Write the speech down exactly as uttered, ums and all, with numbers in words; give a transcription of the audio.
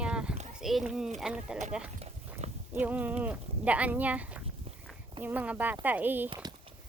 As in, ano talaga, yung daan niya, yung mga bata eh.